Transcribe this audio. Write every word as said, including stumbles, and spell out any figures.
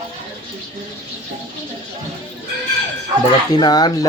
बघा, तिनं आणलं.